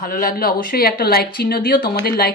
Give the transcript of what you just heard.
ভালো লাগলে অবশ্যই একটা লাইক চিহ্ন দিও। তোমাদের লাইক।